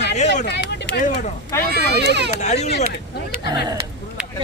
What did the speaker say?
ഏത് പാട്ടാണ്? ഏത് പാട്ടാണ്? കൈകൊട്ടി പാട്ട്, അടിപൊളി പാട്ട്.